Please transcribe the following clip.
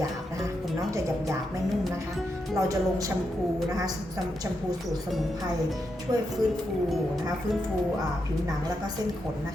าบๆนะคะขนน้องจะหยาบๆไม่นุ่มนะคะ เราจะลงแชมพูนะคะแชมพูสูตรสมุนไพรช่วยฟื้นฟูนะคะฟื้นฟูผิวหนังแล้วก็เส้นขนนะ